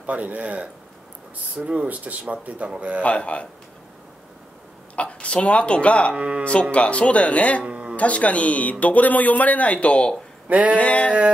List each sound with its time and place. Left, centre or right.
0.0 s speech: right
3.0 s speech: left
4.9 s speech: left
6.1 s speech: right
6.7 s speech: left
7.6 s music: right
7.9 s speech: left
10.5 s speech: right
10.8 s speech: left